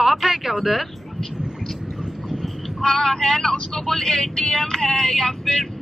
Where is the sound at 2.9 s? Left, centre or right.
Centre.